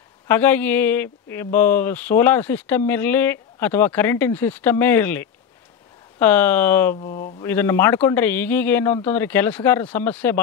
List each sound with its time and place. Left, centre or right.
0.3 s speech: centre
7.0 s speech: left
7.4 s speech: centre